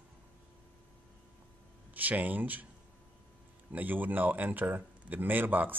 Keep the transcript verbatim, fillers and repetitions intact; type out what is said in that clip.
Change. Now you would now enter the mailbox.